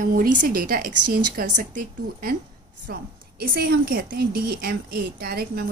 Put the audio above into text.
Memory से data exchange कर सकते to and from. इसे हम कहते हैं DMA, direct memory.